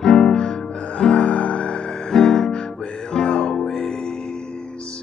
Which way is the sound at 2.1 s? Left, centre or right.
Centre.